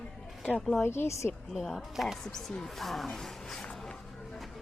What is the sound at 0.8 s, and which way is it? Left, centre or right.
Speech, left.